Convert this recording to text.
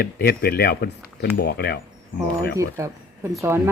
เฮ็ดเป็นแล้วเพิ่นบอกแล้ว บอกแล้ว ที่กับเพิ่นสอนมา